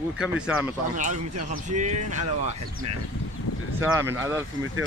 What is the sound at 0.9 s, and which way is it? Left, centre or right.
Speech, right.